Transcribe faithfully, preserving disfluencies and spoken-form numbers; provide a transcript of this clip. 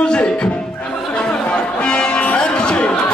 Music. Action.